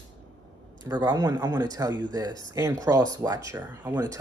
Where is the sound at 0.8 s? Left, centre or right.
Centre.